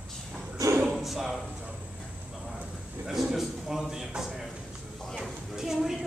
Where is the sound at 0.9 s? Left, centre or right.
Centre.